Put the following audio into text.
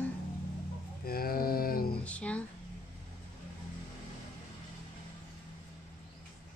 Yan. Siya.